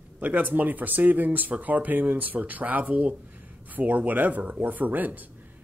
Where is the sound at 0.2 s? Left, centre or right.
Right.